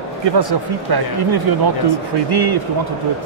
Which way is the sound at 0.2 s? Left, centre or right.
Right.